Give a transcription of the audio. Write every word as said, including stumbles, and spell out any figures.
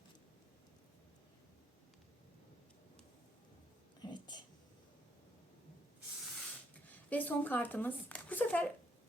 Evet. Ve son kartımız. Bu sefer